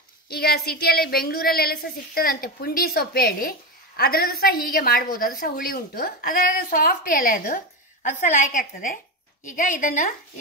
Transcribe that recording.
ಈಗ ಸಿಟಿಯಲ್ಲಿ ಬೆಂಗಳೂರಲ್ಲೆಲ್ಲ ಸಹ ಸಿಗ್ತದಂತೆ ಪುಂಡಿ ಸೊಪ್ಪು ಹೇಳಿ, ಅದರದ್ದು ಸಹ ಹೀಗೆ ಮಾಡ್ಬೋದು. ಅದು ಸಹ ಹುಳಿ ಉಂಟು, ಅದರ ಸಾಫ್ಟ್ ಎಲೆ, ಅದು ಸಹ ಲಾಯ್ಕ್ ಆಗ್ತದೆ. ಈಗ ಇದನ್ನು